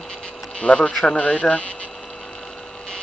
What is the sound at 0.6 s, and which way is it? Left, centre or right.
Speech, left.